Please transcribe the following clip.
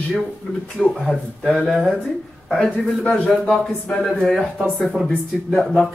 نجيو نمثلو هاد الدالة هادي، عندي من المجال ناقص ما لا نهاية حتى لصفر باستثناء.